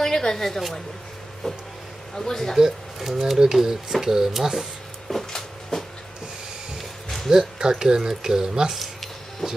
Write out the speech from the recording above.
理解されたら終わりや。あ、5時だ。で、エネルギーつけます。で、駆け抜けます。